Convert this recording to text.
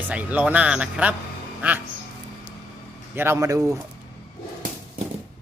ใส่ล้อหน้านะครับอ่ะ เดี๋ยวเรามาดู